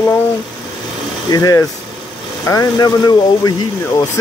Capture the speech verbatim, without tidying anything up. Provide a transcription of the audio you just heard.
Long, it has, I never knew overheating or